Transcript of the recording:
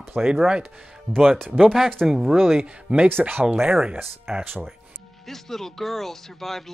Played right, but Bill Paxton really makes it hilarious, actually. This little girl survived.